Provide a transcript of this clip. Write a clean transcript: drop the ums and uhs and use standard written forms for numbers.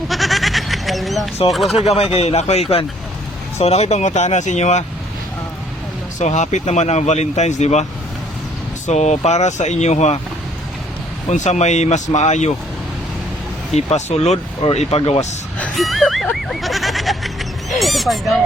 Wala. So closer gamay kay nakoy kwan. So nakoy pangutana sa inyo ha. So hapit naman ang Valentine's, di ba? So para sa inyo ha, unsa may mas maayo? Ipasulod or ipagawas? Ipagawa.